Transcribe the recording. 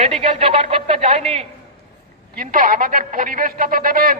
Medical জোগাড় করতে যাইনি, কিন্তু আমাদের পরিবেশটা তো দেবেন।